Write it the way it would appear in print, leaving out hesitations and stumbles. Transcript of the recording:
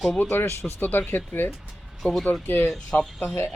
কবুতরের সুস্থতার ক্ষেত্রে কবুতরকে সপ্তাহে